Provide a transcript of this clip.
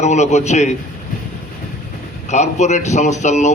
వచ్చి కార్పొరేట్ సంస్థలను.